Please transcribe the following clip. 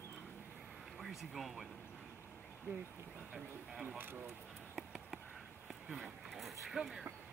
Where is he going with it? Yeah, he's I have a hook. Come here. Come here.